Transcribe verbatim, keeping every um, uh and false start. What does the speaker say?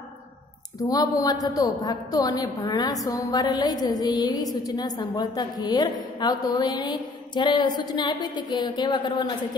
ધુઆ પુઆ થતો ભાગતો અને ભાણા સોમવારે લઈ જજે એવી સૂચના સાંભળતા ઘેર આવતો. હવે એણે જ્યારે સૂચના આપી હતી કે કેવા કરવાના છે.